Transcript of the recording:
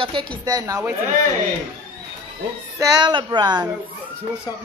Your cake is there now, waiting for you. Celebrant. So what's up?